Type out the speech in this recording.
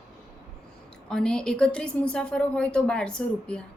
અને 31 મુસાફરો હોય તો 1200 રૂપિયા.